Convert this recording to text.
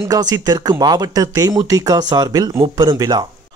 தென்காசி தெற்கு மாவட்ட தேமுதிக சார்பில் முப்பெரும் விழா.